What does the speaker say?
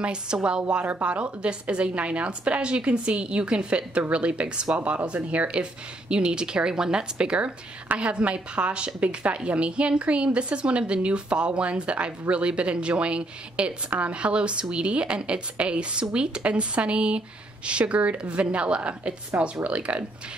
My S'well water bottle. This is a 9 ounce, but as you can see, you can fit the really big S'well bottles in here if you need to carry one that's bigger. I have my Posh Big Fat Yummy Hand Cream. This is one of the new fall ones that I've really been enjoying. It's Hello Sweetie, and it's a sweet and sunny sugared vanilla. It smells really good.